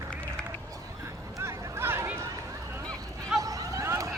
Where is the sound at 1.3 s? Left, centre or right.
Right.